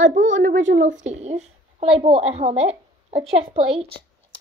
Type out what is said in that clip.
I bought an original Steve, and I bought a helmet, a chest plate,